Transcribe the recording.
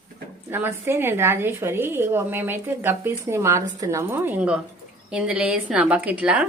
నమస్తే, నేను రాజేశ్వరి. ఇగో మేమైతే గప్పీస్ని మారుస్తున్నాము. ఇంగో ఇందులో వేసిన బకెట్ల.